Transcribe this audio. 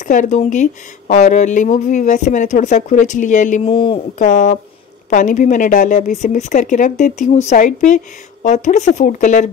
कर दूंगी। और लीमू भी वैसे मैंने थोड़ा सा खुरच लिया है, लीमू का पानी भी मैंने डाला है। अभी इसे मिक्स करके रख देती हूँ साइड पे। और थोड़ा सा फूड कलर।